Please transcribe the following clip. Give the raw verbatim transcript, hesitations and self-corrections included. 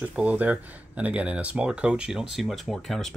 Just below there. And again, in a smaller coach, you don't see much more counter space.